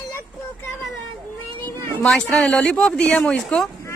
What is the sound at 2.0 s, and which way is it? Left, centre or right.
Speech, centre.